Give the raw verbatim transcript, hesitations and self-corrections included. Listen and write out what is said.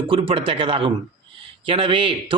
குறிப்பிடத்தக்கதாகும். எனவே.